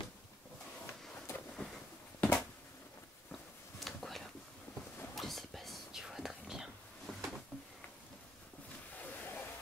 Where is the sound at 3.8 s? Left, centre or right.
Centre.